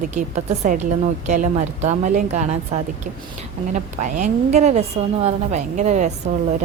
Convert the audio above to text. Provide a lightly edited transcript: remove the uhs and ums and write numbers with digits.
ഇപ്പുറത്തെ സൈഡിൽ നോക്കിയാൽ മരുത്വാമലയും കാണാൻ സാധിക്കും. അങ്ങനെ ഭയങ്കര രസമെന്ന് പറഞ്ഞാൽ ഭയങ്കര രസമുള്ളൊരു.